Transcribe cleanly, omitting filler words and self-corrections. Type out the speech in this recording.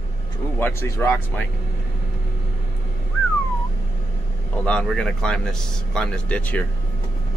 Ooh, watch these rocks, Mike. Hold on, we're gonna climb this ditch here.